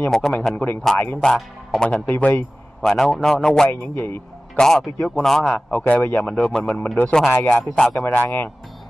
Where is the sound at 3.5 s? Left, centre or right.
Centre.